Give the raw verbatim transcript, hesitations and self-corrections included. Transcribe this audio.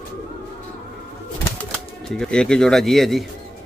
ठीक है, एक ही जोड़ा जी है जी।